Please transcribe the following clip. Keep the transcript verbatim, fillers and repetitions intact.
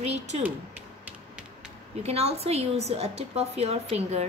Three, two. You can also use a tip of your finger.